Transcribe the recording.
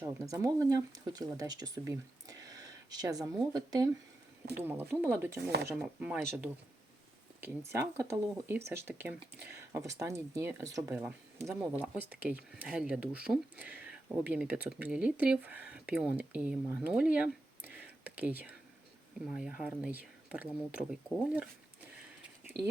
Одне замовлення. Хотіла дещо собі ще замовити. Думала, думала, дотягнула вже майже до кінця каталогу і все ж таки в останні дні зробила. Замовила ось такий гель для душу в об'ємі 500 мл, піон і магнолія. Такий має гарний перламутровий колір. І